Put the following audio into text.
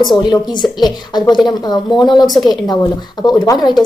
സോളിലോക്കീസ് അല്ലേ, അതുപോലെ തന്നെ മോണോലോഗ്സ് ഒക്കെ ഉണ്ടാവുമല്ലോ. അപ്പോൾ ഒരുപാട് റൈറ്റേഴ്സ്.